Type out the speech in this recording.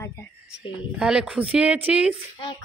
তাহলে খুশি হয়েছিস?